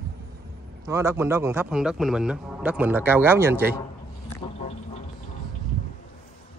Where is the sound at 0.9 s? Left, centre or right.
Centre.